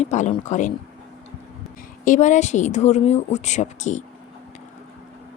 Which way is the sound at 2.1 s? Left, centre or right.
Left.